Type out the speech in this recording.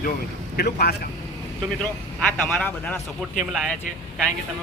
જો મિત્રો, કેટલું ફાસ્ટ કામ. તો મિત્રો, આ તમારા બધાના સપોર્ટથી અમે લાયા છે, કારણ કે તમે.